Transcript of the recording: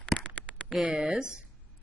is